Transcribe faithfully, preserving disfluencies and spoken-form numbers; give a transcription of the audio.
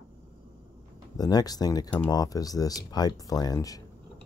The next thing to come off is this pipe flange.